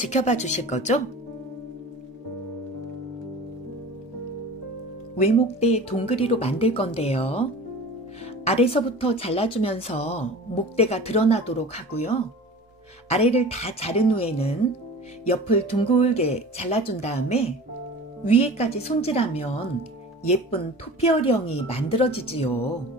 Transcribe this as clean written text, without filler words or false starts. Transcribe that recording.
지켜봐 주실 거죠? 외목대 동그리로 만들 건데요. 아래서부터 잘라주면서 목대가 드러나도록 하고요. 아래를 다 자른 후에는 옆을 둥글게 잘라준 다음에 위에까지 손질하면 예쁜 토피어리형이 만들어지지요.